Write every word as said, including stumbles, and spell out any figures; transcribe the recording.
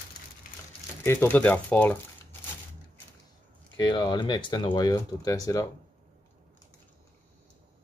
Okay, total there are four lah. Okay, uh, let me extend the wire to test it out.